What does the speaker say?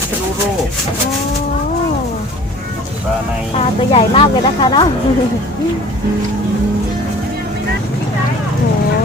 ษณุโลก โอ้ ปลาใน ปลาตัวใหญ่มากเลยนะคะเนาะ โอ้